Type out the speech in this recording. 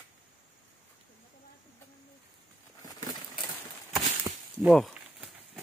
Boh.